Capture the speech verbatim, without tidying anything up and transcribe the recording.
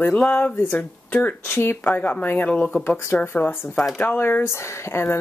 Love. These are dirt cheap. I got mine at a local bookstore for less than five dollars. And then